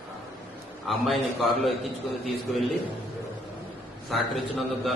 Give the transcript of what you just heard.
ఆ అమ్మాయిని కారులో ఎక్కించుకుని తీసుకువెళ్లి సహకరించినందుకు.